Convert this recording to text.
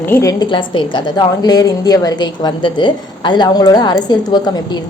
ரெண்டு கிளாஸ் போயிருக்கு. அதாவது ஆங்கிலேயர் இந்திய வருகைக்கு வந்தது, அதில் அவங்களோட அரசியல் துவக்கம் எப்படி.